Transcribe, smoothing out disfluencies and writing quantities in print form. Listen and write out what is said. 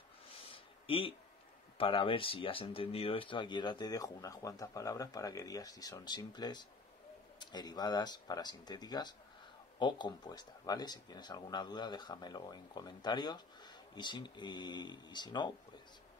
Y para ver si has entendido esto, aquí ahora te dejo unas cuantas palabras para que digas si son simples, derivadas, parasintéticas o compuestas, ¿vale? Si tienes alguna duda, déjamelo en comentarios y si no, pues.